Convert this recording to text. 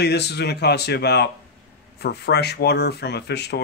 This is going to cost you about, for fresh water from a fish store,